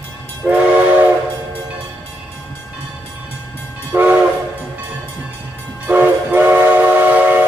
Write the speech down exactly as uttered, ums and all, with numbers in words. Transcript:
(no speech)